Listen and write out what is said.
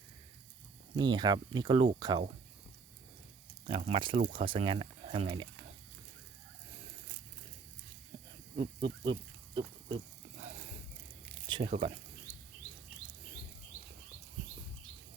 นี่ครับ นี่ก็ลูกเขา เอามัดลูกเขาซะงั้นอะทำไงเนี่ย อึบอึบอึบอึบอึบ ช่วยเขาก่อน